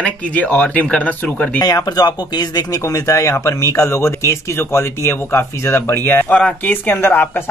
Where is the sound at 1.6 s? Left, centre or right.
Left.